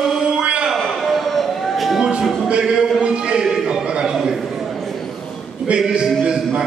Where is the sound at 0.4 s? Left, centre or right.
Right.